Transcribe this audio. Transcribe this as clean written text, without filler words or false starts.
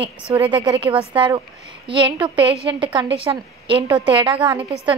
సూర్య దగ్గరికి వస్తారు. ఏంటో పేషెంట్ కండిషన్ ఏంటో తేడాగా అనిపిస్తుంది.